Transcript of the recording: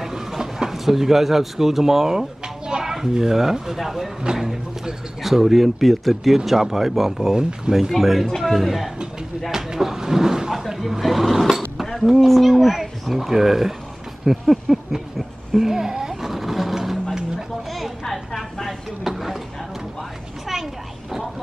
So you guys have school tomorrow? Yeah. Yeah. So រៀនពីអាទិត្យទៀតចប់ហើយបងប្អូនក្មេងៗ Okay. Trying right.